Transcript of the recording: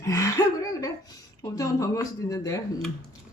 그래 그래. 곰탕은 더 먹을 수도 있는데.